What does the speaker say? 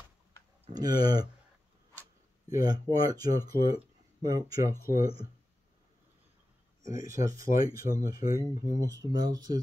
Yeah, white chocolate, milk chocolate. And it's had flakes on the thing. They must have melted.